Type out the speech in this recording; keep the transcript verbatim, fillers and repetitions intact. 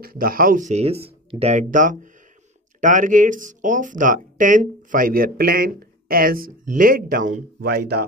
The House says that the targets of the tenth five-year plan as laid down by the